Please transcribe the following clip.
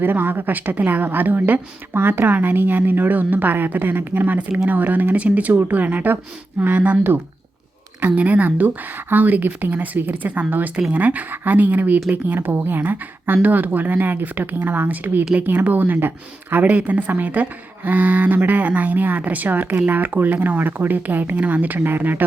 ആകെ കഷ്ടത്തിലാകാം. അതുകൊണ്ട് മാത്രമാണ് അനി ഞാൻ നിന്നോട് ഒന്നും പറയാത്തത് എന്നൊക്കെ ഇങ്ങനെ മനസ്സിലിങ്ങനെ ഓരോന്നിങ്ങനെ ചിന്തിച്ചു കൂട്ടുകയാണ് കേട്ടോ നന്ദു. അങ്ങനെ നന്ദു ആ ഒരു ഗിഫ്റ്റ് ഇങ്ങനെ സ്വീകരിച്ച സന്തോഷത്തിൽ ഇങ്ങനെ അനി ഇങ്ങനെ വീട്ടിലേക്ക് ഇങ്ങനെ പോവുകയാണ്. നന്ദു അതുപോലെ തന്നെ ആ ഗിഫ്റ്റൊക്കെ ഇങ്ങനെ വാങ്ങിച്ചിട്ട് വീട്ടിലേക്ക് ഇങ്ങനെ പോകുന്നുണ്ട്. അവിടെ എത്തുന്ന സമയത്ത് നമ്മുടെ നയനെ ആദർശം അവർക്ക് എല്ലാവർക്കും ഉള്ള ഇങ്ങനെ ഓടക്കോടിയൊക്കെ ആയിട്ട് ഇങ്ങനെ വന്നിട്ടുണ്ടായിരുന്നു കേട്ടോ.